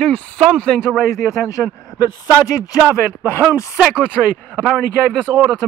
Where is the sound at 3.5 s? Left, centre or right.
Left.